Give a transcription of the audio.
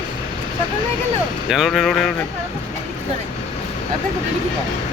সকাল হয়ে গেল। যান, ওঠেন ওঠেন ওঠেন। দেখো বেবি কি করে।